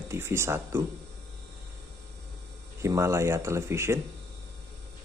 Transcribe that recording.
TV1, Himalaya Television.